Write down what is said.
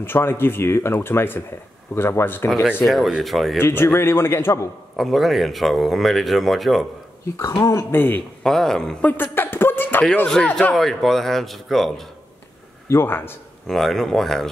I'm trying to give you an ultimatum here, because otherwise it's going to get serious. I don't care what you're trying to give me. Do you really want to get in trouble? I'm not going to get in trouble. I'm merely doing my job. You can't be. I am. But that He obviously died by the hands of God. Your hands? No, not my hands.